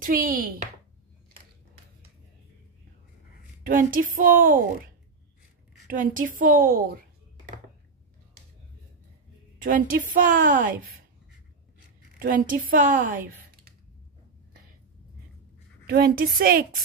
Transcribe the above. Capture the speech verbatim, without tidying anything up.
Three, twenty-four, twenty-four, twenty-five, twenty-five, twenty-six.